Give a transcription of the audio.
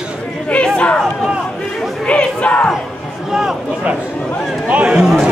Isa! Isa!